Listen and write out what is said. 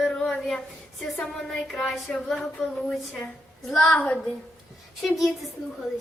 Здоров'я, всього самого найкращого, благополуччя. Злагоди. Щоб діти слухались.